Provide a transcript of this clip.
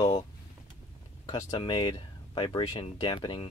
Custom made vibration dampening.